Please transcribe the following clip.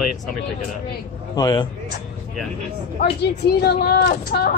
Somebody pick it up. Oh yeah. Yeah. Argentina lost.